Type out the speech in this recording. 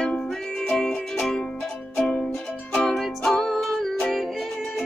Am free, for it's only.